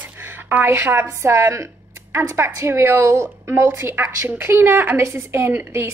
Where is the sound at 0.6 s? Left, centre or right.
Right.